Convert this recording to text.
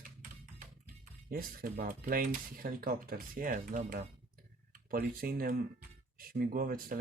Jest chyba. Planes i Helicopters. Jest, dobra. Policyjny śmigłowiec.